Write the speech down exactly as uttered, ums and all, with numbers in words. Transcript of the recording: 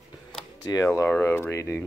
D L R O reading.